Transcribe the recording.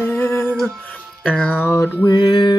Out where.